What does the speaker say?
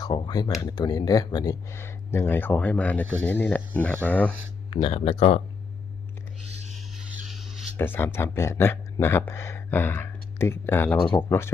ขอให้มาในตัวนี้เด้อวันนี้ ยังไงขอให้มาในตัวนี้นี่แหละนะครับเอานะครับแล้วก็8338นะครับ ติ๊กระวัง6เนาะ